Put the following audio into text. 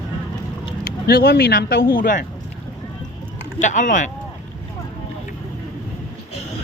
นึกว่ามีน้ำเต้าหู้ด้วย แต่อร่อย